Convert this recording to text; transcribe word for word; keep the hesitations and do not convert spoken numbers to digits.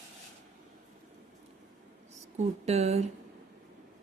Scooter.